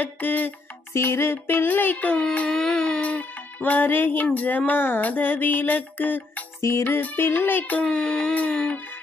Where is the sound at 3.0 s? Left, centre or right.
Left.